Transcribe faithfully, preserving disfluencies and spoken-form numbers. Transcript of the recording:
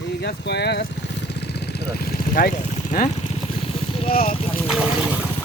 এই গাছ কয়? হ্যাঁ।